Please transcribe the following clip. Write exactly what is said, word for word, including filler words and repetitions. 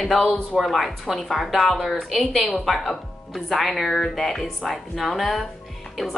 And those were like twenty-five dollars. Anything with like a designer that is like known of, it was